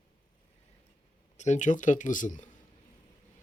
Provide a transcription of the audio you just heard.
Sen çok tatlısın.